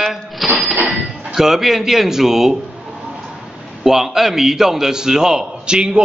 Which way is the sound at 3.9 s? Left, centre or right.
Centre.